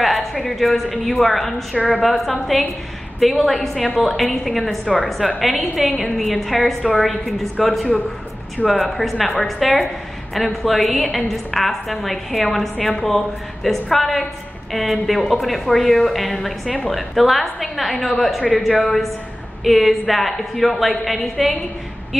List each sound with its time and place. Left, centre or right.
0.0 s a woman's voice: centre
1.8 s a woman's voice: left
2.0 s a woman's voice: centre
10.3 s a woman's voice: centre